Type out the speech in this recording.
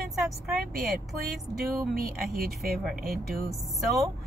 Subscribe yet, please do me a huge favor and do so.